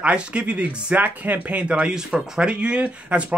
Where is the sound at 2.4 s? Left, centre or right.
Centre.